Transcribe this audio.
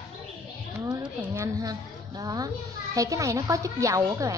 Đó, rất là nhanh ha. Đó, thì cái này nó có chất dầu các bạn.